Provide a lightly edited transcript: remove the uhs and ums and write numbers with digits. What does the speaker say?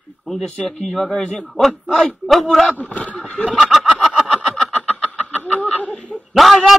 Vamos descer aqui devagarzinho. Oi, ai, olha o buraco. Nós é